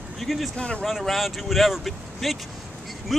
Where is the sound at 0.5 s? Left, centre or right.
Centre.